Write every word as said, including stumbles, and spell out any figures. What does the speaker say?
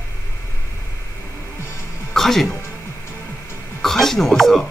カジノカジノはさ。